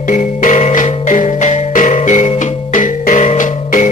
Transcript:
(no speech)